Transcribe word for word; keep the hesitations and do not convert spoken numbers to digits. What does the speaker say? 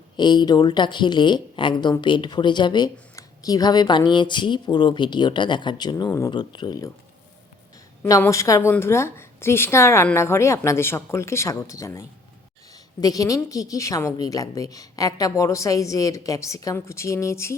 এই রোলটা খেলে একদম পেট ভরে যাবে। কিভাবে বানিয়েছি পুরো ভিডিওটা দেখার জন্য অনুরোধ রইল। নমস্কার বন্ধুরা, তৃষ্ণা রান্নাঘরে আপনাদের সকলকে স্বাগত জানাই। দেখে নিন কি কি সামগ্রী লাগবে। একটা বড় সাইজের ক্যাপসিকাম কুচিয়ে নিয়েছি।